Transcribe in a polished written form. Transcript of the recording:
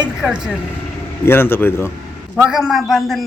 ಇದು ಕಳ್ಸಿದ್ರು. ಏನಂತ ಬೈದರು? ಹೋಗಮ್ಮ, ಬಂದಿಲ್ಲ.